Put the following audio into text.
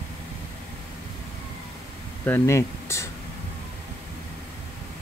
The net.